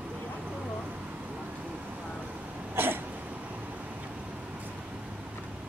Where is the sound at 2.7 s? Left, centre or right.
Right.